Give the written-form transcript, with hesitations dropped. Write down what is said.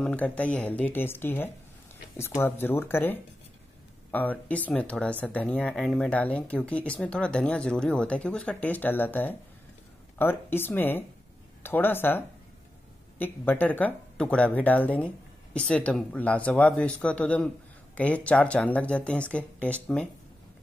मन करता है। ये हेल्दी टेस्टी है, इसको आप ज़रूर करें। और इसमें थोड़ा सा धनिया एंड में डालें, क्योंकि इसमें थोड़ा धनिया ज़रूरी होता है क्योंकि उसका टेस्ट आ जाता है। और इसमें थोड़ा सा एक बटर का टुकड़ा भी डाल देंगे, इससे तो लाजवाब है, इसका तो एकदम कहिए चार चांद लग जाते हैं इसके टेस्ट में।